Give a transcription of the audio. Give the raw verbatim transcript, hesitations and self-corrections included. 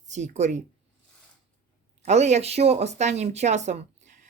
Цій корі. Але якщо останнім часом